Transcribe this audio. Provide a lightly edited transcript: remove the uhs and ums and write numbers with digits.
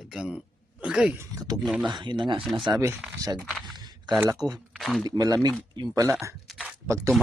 Talagang, okay, katugnaw na. Yun na nga sinasabi. Sa kala ko, hindi malamig. Yung pala, pag